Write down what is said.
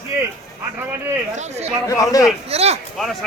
18 12 12 12.